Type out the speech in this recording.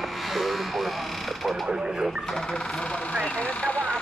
Alright, I just got one.